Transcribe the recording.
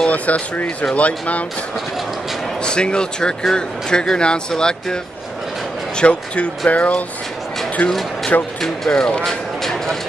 Accessories or light mounts, single trigger non-selective, choke tube barrels, two choke tube barrels.